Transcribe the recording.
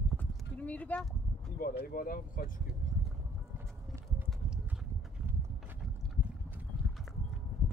کدوم می‌ری با؟ این بالا، این بالا بخواد چی؟